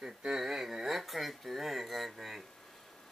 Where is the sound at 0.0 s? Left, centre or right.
Centre.